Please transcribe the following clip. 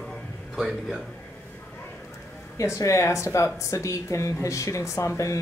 playing together. Yesterday I asked about Saddiq and his shooting slump, and